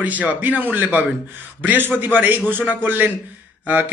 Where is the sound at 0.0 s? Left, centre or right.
Right.